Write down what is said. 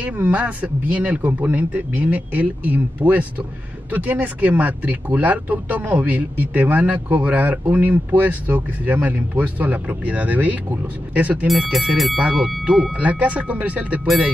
¿Qué más viene el componente? Viene el impuesto. Tú tienes que matricular tu automóvil y te van a cobrar un impuesto que se llama el impuesto a la propiedad de vehículos. Eso tienes que hacer el pago tú. La casa comercial te puede